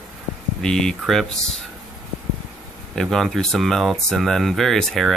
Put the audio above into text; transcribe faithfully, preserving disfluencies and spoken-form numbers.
The crypts, they've gone through some melts, and then various hair